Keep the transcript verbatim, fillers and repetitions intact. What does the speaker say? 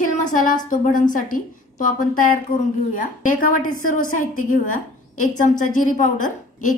मसाला असतो भडंगसाठी, तो आपण तयार करून घेऊया. एका वाटीत सर्व साहित्य घेऊया. एक चमचा जिरी पावडर, एक.